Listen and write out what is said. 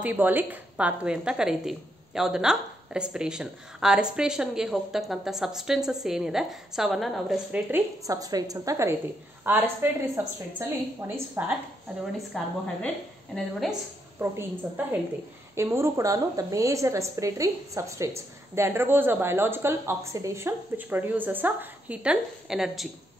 ಆಂಫಿಬಾಲಿಕ್ pathway ಅಂತ ಕರಿತೀವಿ. ಯಾವುದನ್ನ? ರೆಸ್ಪಿರೇಷನ್. ಆ ರೆಸ್ಪಿರೇಷನ್ಗೆ ಹೋಗ್ತಕ್ಕಂಥ ಸಬ್ಸ್ಟೆನ್ಸಸ್ ಏನಿದೆ, ಸೊ ಅವನ್ನ ನಾವು ರೆಸ್ಪಿರೇಟರಿ ಸಬ್ಸ್ಟ್ರೇಟ್ಸ್ ಅಂತ ಕರಿತೀವಿ. ಆ respiratory ಸಬ್ಸ್ಟ್ರೇಟ್ಸಲ್ಲಿ one is fat, other one is carbohydrate and other one is proteins ಅಂತ ಹೇಳ್ತೀವಿ. ಈ ಮೂರು ಕೂಡ the major respiratory substrates. They undergoes a biological oxidation which produces a heat and energy.